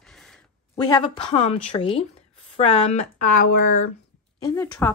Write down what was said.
We have a palm tree from our In the